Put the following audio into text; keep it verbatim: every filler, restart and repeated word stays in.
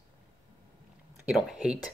You don't hate.